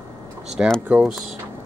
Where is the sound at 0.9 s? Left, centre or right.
Centre.